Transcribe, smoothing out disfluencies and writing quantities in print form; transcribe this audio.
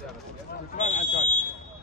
شكرا على الكاش.